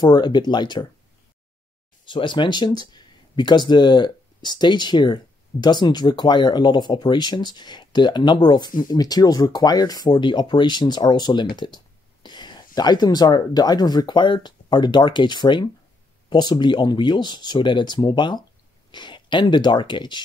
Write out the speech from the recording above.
For a bit lighter. So as mentioned, because the stage here doesn't require a lot of operations, the number of materials required for the operations are also limited. The items required are the DarkAge frame, possibly on wheels so that it's mobile, and the DarkAge.